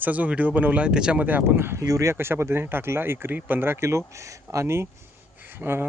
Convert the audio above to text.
जो व्हिडिओ बनवला आहे त्याच्यामध्ये आपण युरिया कशा पद्धतीने टाकला एकरी 15 किलो आणि.